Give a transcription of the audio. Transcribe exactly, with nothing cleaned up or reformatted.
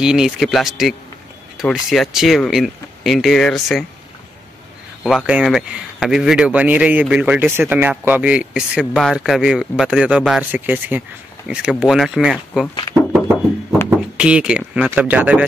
नहीं, इसकी प्लास्टिक थोड़ी सी अच्छी है इंटीरियर से वाकई में भाई। अभी वीडियो बनी रही है बिल्कुल क्वालिटी से, तो मैं आपको अभी इससे बाहर का भी बता देता हूँ बाहर से कैसी है। इसके बोनट में आपको ठीक है, मतलब ज़्यादा भी।